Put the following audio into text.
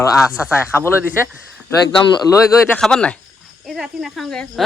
চাচাই খাবলৈ দিছে। তো একদম লৈ গৈ এতিয়া খাবা নাই? এই ৰাতি নাখাওঁগৈ।